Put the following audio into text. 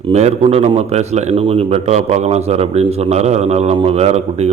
மேற்கொண்டு நம்ம பேசல, இன்னும் கொஞ்சம் பெட்டராக பார்க்கலாம் சார் அப்படின்னு சொன்னார். அதனால் நம்ம வேறு குட்டிகள்.